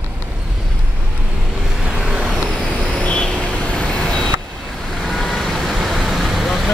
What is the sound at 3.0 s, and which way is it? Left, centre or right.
Vehicle, left.